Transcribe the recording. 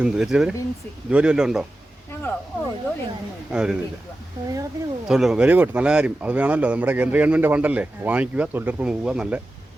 ചേച്ചിയുടെ പേര്? ജോലി വല്ലതും ഉണ്ടോ? ഞങ്ങളോ? ഓ, ജോലി. ആ, വരുന്നില്ല. തൊഴിലുറപ്പ്, വെരി ഗുഡ്, നല്ല കാര്യം. അത് വേണമല്ലോ, നമ്മുടെ കേന്ദ്ര ഗവൺമെൻറ് ഫണ്ടല്ലേ. വാങ്ങിക്കുക, തൊഴിലുറപ്പ് പോവുക, നല്ല.